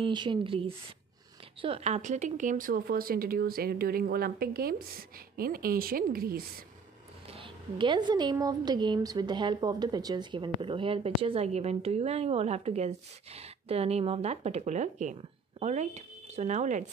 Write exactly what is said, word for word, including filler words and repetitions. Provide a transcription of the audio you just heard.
Ancient Greece. So athletic games were first introduced in, during Olympic Games in ancient Greece. Guess the name of the games with the help of the pictures given below. Here pictures are given to you and you all have to guess the name of that particular game. Alright, so now let's